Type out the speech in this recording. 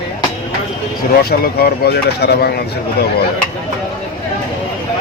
রসালো খাবার পাওয়া যায়, এটা সারা বাংলাদেশের কোথাও পাওয়া যায়।